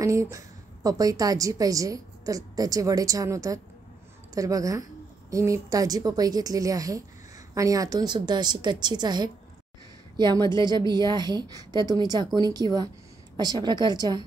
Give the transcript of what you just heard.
आणि पपई ताजी पाहिजे तर त्याचे वडे छान होतात. तर बघा, ही मी ताजी पपई घेतलेली आहे आणि आतूनसुद्धा अशी कच्चीच आहे. यामधल्या ज्या बिया आहे त्या तुम्ही चाकूनी किंवा अशा प्रकारच्या.